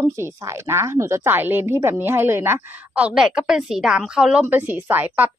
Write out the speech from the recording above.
สีใสนะ หนูจะจ่ายเลนที่แบบนี้ให้เลยนะ ออกแดดก็เป็นสีดำเข้าร่มเป็นสีใสปรับ